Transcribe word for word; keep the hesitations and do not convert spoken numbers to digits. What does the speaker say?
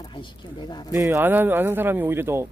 안 시켜. 내가 알아서. 네, 안 한, 안 한 사람이 오히려 더.